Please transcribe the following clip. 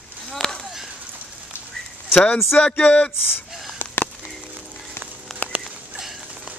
10 seconds.